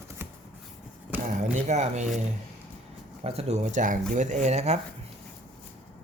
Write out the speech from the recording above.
วันนี้ก็มี พัสดุมาจาก USA นะครับ